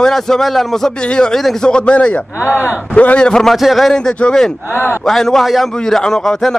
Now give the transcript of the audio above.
Madaxweynaha Somaliland Muuse Biixi oo ciidankiisa u qodmaynaya wuxuu yidhi Farmaajo iyo Khayre intay joogeen waxay nagu hayaan buu yidhi cunuqabateenna.